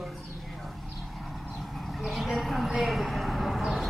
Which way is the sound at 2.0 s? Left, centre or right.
Centre.